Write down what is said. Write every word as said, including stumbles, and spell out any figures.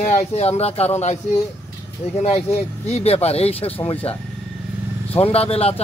আইসে আমরা কারণ আইসি এখানে আইসে কি ব্যাপার, এই সে সমস্যা সন্ধ্যাবেলা।